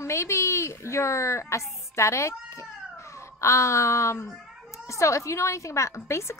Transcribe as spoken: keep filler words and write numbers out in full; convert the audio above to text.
Maybe your aesthetic. Um, so if you know anything about, basically,